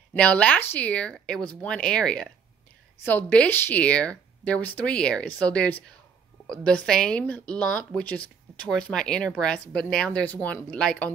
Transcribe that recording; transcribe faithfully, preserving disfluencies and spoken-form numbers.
Now, last year, it was one area. So this year, there was three areas. So there's the same lump, which is towards my inner breast, but now there's one like on